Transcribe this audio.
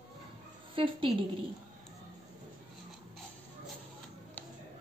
50 degree.